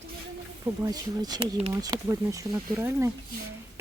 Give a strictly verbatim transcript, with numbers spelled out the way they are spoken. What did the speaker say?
Побачила чайочок, видно, що натуральний.